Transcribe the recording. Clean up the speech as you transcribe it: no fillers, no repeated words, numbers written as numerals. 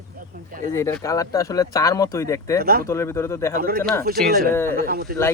এই যে এটার কালারটা আসলে চার মতোই দেখতে, বোতলের ভিতরে তো দেখা যাচ্ছে না। লাইক।